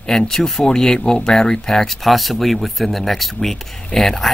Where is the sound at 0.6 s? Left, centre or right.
Centre.